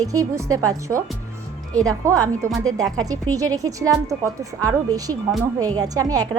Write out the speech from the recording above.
দেখেই বুঝতে পারছো। এ দেখো, আমি তোমাদের দেখাচ্ছি, ফ্রিজে রেখেছিলাম তো কত আরও বেশি ঘন হয়ে গেছে। আমি এক